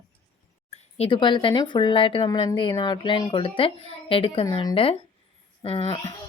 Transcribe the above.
ഇതുപോലെ തന്നെ ഫുള്ളായിട്ട് നമ്മൾ എന്ത് ചെയ്യുന്നു, ഔട്ട്ലൈൻ കൊടുത്ത് എടുക്കുന്നുണ്ട്.